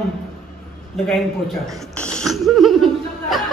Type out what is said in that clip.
लगाएंगे पोछा।